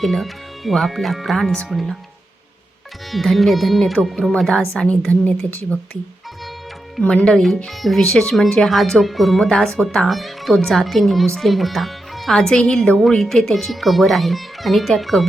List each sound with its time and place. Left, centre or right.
0.0 s speech: centre
3.1 s speech: centre
4.3 s a woman's voice: centre
7.1 s speech: centre
7.7 s speech: centre
8.0 s a woman's voice: centre
9.4 s a woman's voice: centre
10.1 s speech: centre
12.4 s a woman's voice: centre